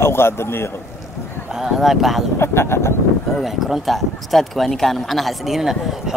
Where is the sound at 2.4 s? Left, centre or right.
Left.